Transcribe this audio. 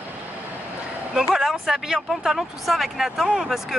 Donc voilà, on s'est habillé en pantalon tout ça avec Nathan parce que